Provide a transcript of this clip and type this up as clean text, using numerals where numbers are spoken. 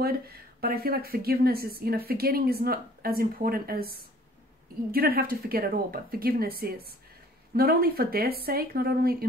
But I feel like forgiveness is, you know, forgetting is not as important as, you don't have to forget at all, but forgiveness is. Not only for their sake, not only in